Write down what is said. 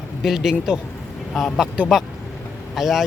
Building to. Back to back. Kaya.